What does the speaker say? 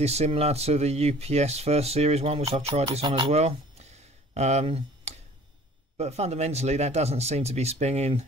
Dissimilar to the UPS first series one, which I've tried this on as well. But fundamentally that doesn't seem to be spinging